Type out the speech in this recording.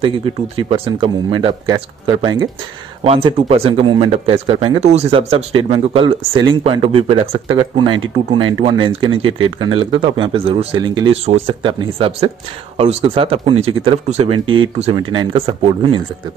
हैं, क्योंकि 2-3% का मूवमेंट आप कैश कर पाएंगे, 1 से 2% का मूवमेंट आप कैश कर पाएंगे। तो उस हिसाब से आप स्टेट बैंक को कल selling point of view पे रख सकते हैं। अगर 292 291 रेंज के नीचे ट्रेड करने लगते हैं तो आप यहाँ पे जरूर सेलिंग के लिए सोच सकते हैं अपने हिसाब से, और उसके साथ आपको नीचे की तरफ 278 279 का सपोर्ट भी मिल सकता है।